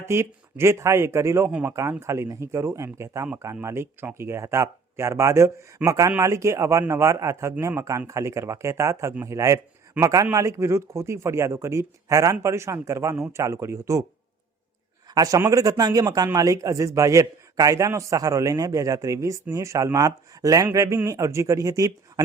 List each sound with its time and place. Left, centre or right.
0.0 s a man's voice: right
15.1 s a man's voice: right